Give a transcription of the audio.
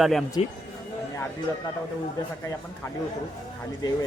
झाली आमची आणि अर्धी जत्रा आता उद्या सकाळी आपण खाली उतरू, खाली देव.